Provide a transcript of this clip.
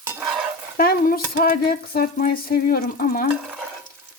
Ben bunu sade kızartmayı seviyorum ama.